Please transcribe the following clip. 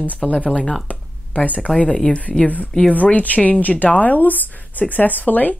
For leveling up, basically, that you've retuned your dials successfully.